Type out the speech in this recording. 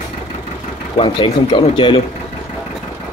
Hoàn thiện không chỗ nào chê luôn.